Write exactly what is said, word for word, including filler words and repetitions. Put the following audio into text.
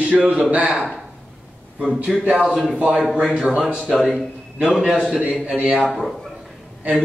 Shows a map from two thousand five Granger Hunt study, no nest in the, in the A P R A. And